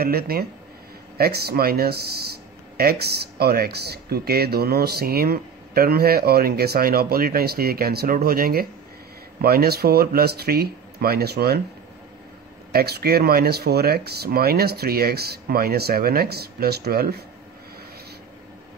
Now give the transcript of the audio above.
कर लेते हैं। X minus x और x, क्योंकि दोनों सेम टर्म है और इनके साइन ऑपोजिट हैं, इसलिए ये कैंसिल आउट हो जाएंगे। -4 plus 3 -1, x square minus 4x minus 3x minus 7x plus 12।